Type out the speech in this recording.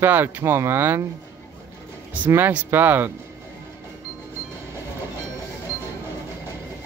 Bad, come on, man. It's max bad.